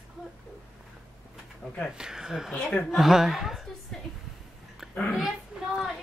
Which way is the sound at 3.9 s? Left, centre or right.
Centre.